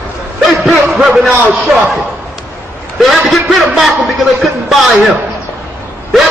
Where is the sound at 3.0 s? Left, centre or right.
Centre.